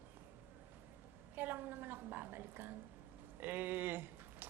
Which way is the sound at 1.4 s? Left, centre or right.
Right.